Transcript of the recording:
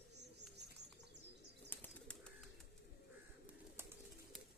(no speech)